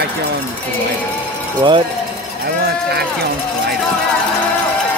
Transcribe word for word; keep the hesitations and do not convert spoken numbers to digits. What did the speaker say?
Tachyon glider. What? I want a tachyon glider.